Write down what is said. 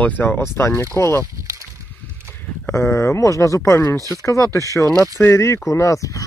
Останнє коло. Можна з упевненістю сказати, що на цей рік у нас.